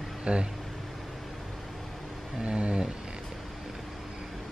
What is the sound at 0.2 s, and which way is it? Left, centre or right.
Speech, right.